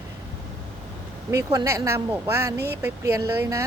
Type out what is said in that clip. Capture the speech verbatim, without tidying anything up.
มีคนแนะนำบอกว่านี่ไปเปลี่ยนเลยนะ